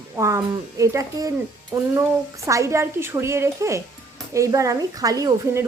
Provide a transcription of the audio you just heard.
এটাকে অন্য সাইডে আর কি সরিয়ে রেখে এইবার আমি খালি ওভেনের।